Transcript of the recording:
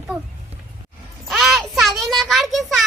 ఏ చదివిన కాడికి.